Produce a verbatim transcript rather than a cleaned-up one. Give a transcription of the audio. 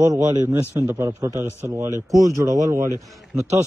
غواړئ، investment لپاره پلاټ اخیستل غواړئ، کور جوړول غواړئ، نو تاسو.